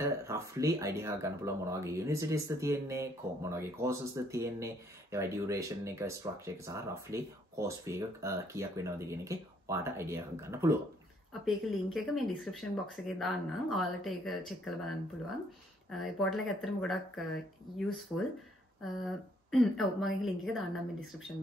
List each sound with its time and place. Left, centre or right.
0.0 s speech: centre